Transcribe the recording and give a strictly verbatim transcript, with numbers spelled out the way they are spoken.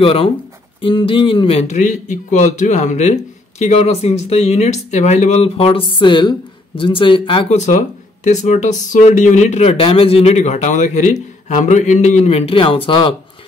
गरौँ। Ending inventory equal to हामीले के गर्न सकिन्छ त units available for sale जुन चाहिँ आएको छ त्यसबाट सोल्ड युनिट र ड्यामेज युनिट घटाउँदाखेरि हाम्रो इन्डिङ इन्भेन्ट्री आउँछ।